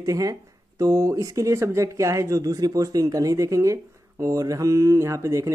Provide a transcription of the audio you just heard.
हैं। तो इसके लिए सब्जेक्ट क्या है, जो दूसरी पोस्ट तो इनका नहीं देखेंगे और हम यहाँ पे देखने।